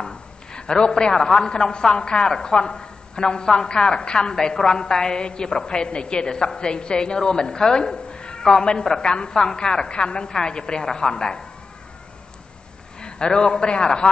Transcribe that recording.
រកព្រះអរហន្តក្នុងសង្ខារខន្ធ ក្នុងសង្ខារខណ្ឌដែលគ្រាន់តែជាប្រភេទនៃចេតសិកផ្សេងផ្សេងហ្នឹងរួមមិនឃើញ ក៏មិនប្រកាន់សង្ខារខណ្ឌហ្នឹងថាជាព្រះអរហន្តដែរ។ រកព្រះអរហ